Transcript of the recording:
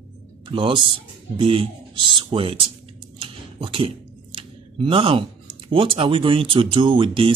plus b squared. Okay, now what are we going to do with this?